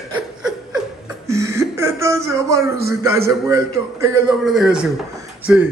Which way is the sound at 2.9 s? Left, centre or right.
Centre.